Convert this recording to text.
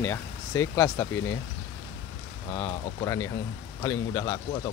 Ya, C kelas tapi ini ya. Ukuran yang paling mudah laku atau